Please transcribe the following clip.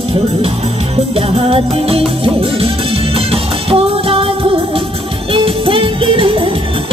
혼자 하신 인생 고달픈 인생길을.